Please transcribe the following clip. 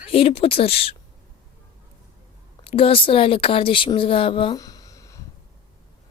Harry Potter. Galatasaraylı kardeşimiz galiba.